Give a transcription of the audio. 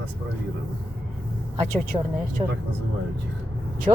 Нас провірили. А чо чорний? Чо? Так називають їх.